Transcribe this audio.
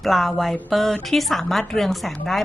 ปลาไวเปอร์ที่สามารถเรืองแสงได้